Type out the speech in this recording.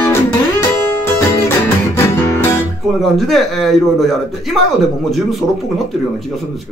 こんな感じで、いろいろやれて、今のでももう十分ソロっぽくなってるような気がするんですけど。